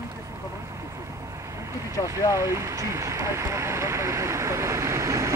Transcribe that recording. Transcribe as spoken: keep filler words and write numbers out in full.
Cât e ceasul? Ia, e cinci. Hai să mă.